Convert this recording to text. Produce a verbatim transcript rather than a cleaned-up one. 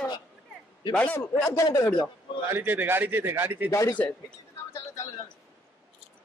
Madam, uncle uncle हट जाओ। गाड़ी चाहिए, गाड़ी चाहिए, गाड़ी चाहिए। गाड़ी से।